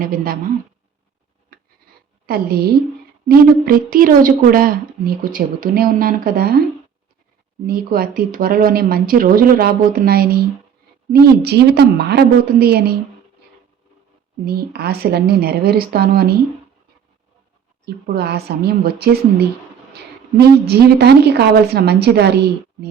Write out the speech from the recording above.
విందామా? తల్లి, నేను ప్రతిరోజు కూడా నీకు చెబుతూనే ఉన్నాను కదా, నీకు అతి త్వరలోనే మంచి రోజులు రాబోతున్నాయని, నీ జీవితం మారబోతుంది అని, నీ ఆశలన్నీ నెరవేరుస్తాను అని. ఇప్పుడు ఆ సమయం వచ్చేసింది. నీ జీవితానికి కావలసిన మంచి దారి.